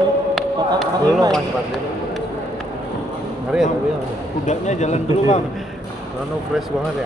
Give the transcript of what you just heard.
Belum, Mas, 45. Ngeri ya tapi ya. Kudanya jalan dulu, Bang. Nono fresh banget ya.